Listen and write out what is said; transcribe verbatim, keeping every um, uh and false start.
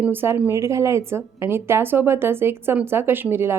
नुसार मीठ घालायचं आणि त्यासोबतच एक चमचा कश्मीरी लाल.